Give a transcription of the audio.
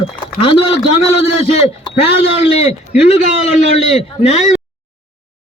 అందువల్ల దొంగలు వదిలేసి పేదవాళ్ళని, ఇల్లు కావాలన్న వాళ్ళని న్యాయం.